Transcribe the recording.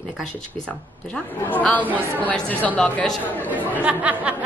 Na caixa de descrição. Até já? Almoço com estas dondocas.